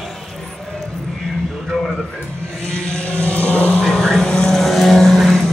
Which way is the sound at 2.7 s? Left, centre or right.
Left.